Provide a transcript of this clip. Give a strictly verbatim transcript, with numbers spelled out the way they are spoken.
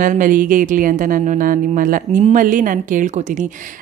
ಮೇಲೆ ಹೀಗೆ ಇರಲಿ ಅಂತ ನಾನು ನಾನು ನಿಮ್ಮಲ್ಲ ನಿಮ್ಮಲ್ಲಿ ನಾನು ಕೇಳ್ಕೊತೀನಿ.